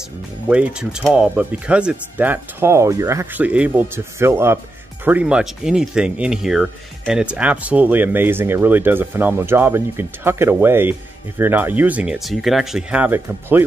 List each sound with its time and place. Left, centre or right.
0.5 s speech: centre